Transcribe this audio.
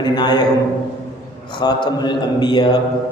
நாயகம் ஹாத்தமுல் அம்பியா.